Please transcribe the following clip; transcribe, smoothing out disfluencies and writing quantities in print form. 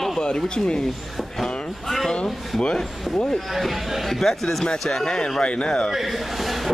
Nobody. What you mean? Huh? Huh? What? What? Back to this match at hand right now.